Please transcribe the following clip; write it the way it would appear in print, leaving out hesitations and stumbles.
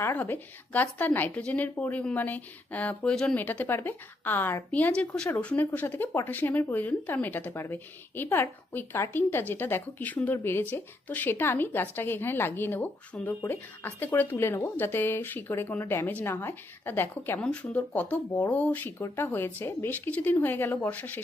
হবে, গাছ তার নাইট্রোজেনের মানে প্রয়োজন মেটাতে পারবে, আর পেঁয়াজের খোসা রসুনের খোসা থেকে পটাশিয়ামের প্রয়োজন তার মেটাতে পারবে। এইবার ওই কাটিংটা যেটা দেখো কি সুন্দর বেড়েছে, তো সেটা আমি গাছটাকে এখানে লাগিয়ে নেবো, সুন্দর করে আস্তে করে তুলে নেবো যাতে শিকড়ে কোনো ড্যামেজ না হয়। তা দেখো কেমন সুন্দর কত বড় শিকড়টা হয়েছে। বেশ কিছুদিন হয়ে গেল বর্ষা শেষ।